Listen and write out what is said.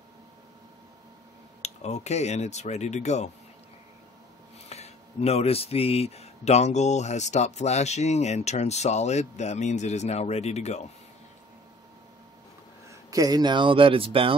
Okay, and it's ready to go. Notice the dongle has stopped flashing and turned solid. That means it is now ready to go. Okay, now that it's bound,